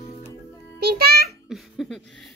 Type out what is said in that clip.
Pizza?